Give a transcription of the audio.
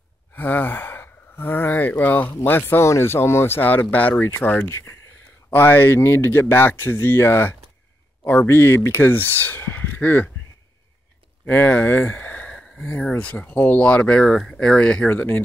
All right, well, my phone is almost out of battery charge. I need to get back to the RV because, yeah, there's a whole lot of area here that needs